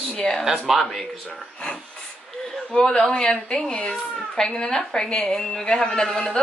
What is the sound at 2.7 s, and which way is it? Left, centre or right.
A woman's voice, centre.